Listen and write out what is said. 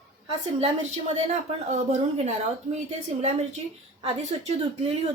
हा सिमला मिरचीमध्ये ना आपण भरून घेणार आहोत. मी इथे सिमला मिरची आधी स्वच्छ धुतलेली होती.